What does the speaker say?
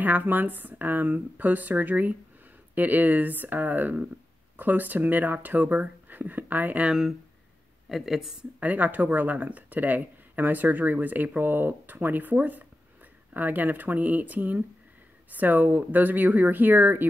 Half months post-surgery. It is close to mid-October. It's I think October 11th today, and my surgery was April 24th, again of 2018. So those of you who are here, you